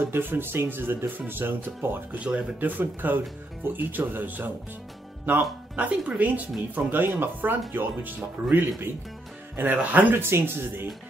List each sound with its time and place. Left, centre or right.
0.0 s speech: right
2.1 s speech: right
2.7 s speech: right
9.6 s speech: right
10.1 s speech: right